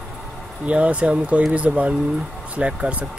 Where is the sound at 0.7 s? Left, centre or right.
Right.